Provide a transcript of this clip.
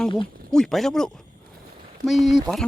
ผมอุ้ยไปแล้วไม่รู้ ไม่ปลาทาง